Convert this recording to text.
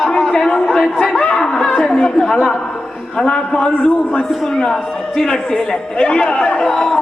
జనం మెచ్చని నచ్చని కళాకారుడు బతుకున్న సచ్చినట్టే లెక్క. అయ్యా.